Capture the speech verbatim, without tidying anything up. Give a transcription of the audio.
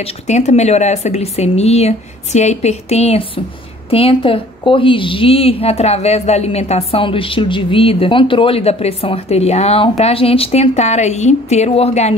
Tenta melhorar essa glicemia, se é hipertenso, tenta corrigir através da alimentação, do estilo de vida, controle da pressão arterial, pra gente tentar aí ter o organismo.